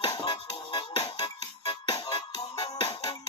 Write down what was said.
Ako.